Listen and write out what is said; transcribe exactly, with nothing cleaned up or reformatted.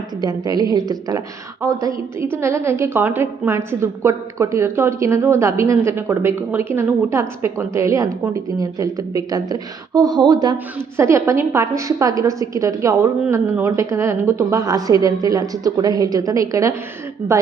ಮಾಡ್ತಿದ್ದೆ ಅಂತ ಹೇಳಿ ಹೇಳ್ತಿರ್ತಾಳೆ. ಹೌದಾ, ಇದು ಇದನ್ನೆಲ್ಲ ನನಗೆ ಕಾಂಟ್ರಾಕ್ಟ್ ಮಾಡಿಸಿ ದುಡ್ಡು ಕೊಟ್ಟು ಕೊಟ್ಟಿರೋದಕ್ಕೆ ಅವ್ರಿಗೆ ಏನಾದರೂ ಒಂದು ಅಭಿನಂದನೆ ಕೊಡಬೇಕು, ಅವ್ರಿಗೆ ನಾನು ಊಟ ಹಾಕಿಸ್ಬೇಕು ಅಂತ ಹೇಳಿ ಅಂದ್ಕೊಂಡಿದ್ದೀನಿ ಅಂತ ಹೇಳ್ತಿರ್ಬೇಕಾದ್ರೆ, ಓ ಹೌದಾ, ಸರಿಯಪ್ಪ, ನಿಮ್ಮ ಪಾರ್ಟ್ನರ್ಶಿಪ್ ಆಗಿರೋ ಸಿಕ್ಕಿರೋರಿಗೆ ಅವ್ರನ್ನ ನನ್ನ ನೋಡಬೇಕಂದ್ರೆ ನನಗೂ ತುಂಬ ಆಸೆ ಇದೆ ಅಂತೇಳಿ ಅಜಿತ್ತು ಕೂಡ ಹೇಳ್ತಿರ್ತಾನೆ. ಈ ಕಡೆ.